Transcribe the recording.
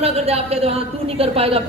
कर दे, आप कहते हो हाँ तू नहीं कर पाएगा।